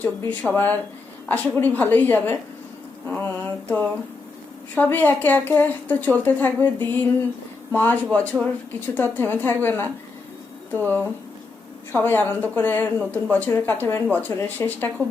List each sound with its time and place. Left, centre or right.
0.0 s a woman's voice: centre